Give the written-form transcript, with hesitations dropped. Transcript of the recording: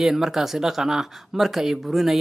Markaasi dhaqan ah marka ay burinayaan.